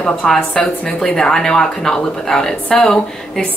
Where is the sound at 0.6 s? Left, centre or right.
Centre.